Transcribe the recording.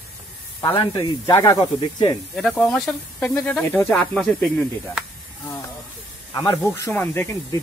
পালানটা জায়গা কত দেখছেন? এটা ক মাসের প্রেগনেন্ট? এটা হচ্ছে 8 মাসের প্রেগনেন্ট। এটা আমার বুক সমান দেখেন।